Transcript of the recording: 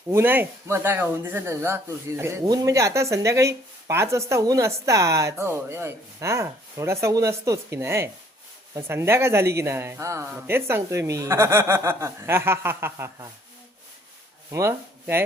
ऊन आहे. मग आता का ऊन दिसत नाही तुला तुळशी दिसते? अरे, ऊन म्हणजे आता संध्याकाळी 5 वाजता ऊन असतात. हो, हे माहिती. हा, थोडासा ऊन असतोच की नाही, पण संध्याकाळ झाली की नाही. हा. मग तेच सांगतोय मी. हा, हा, हा, हा, हा, हा. मग काय?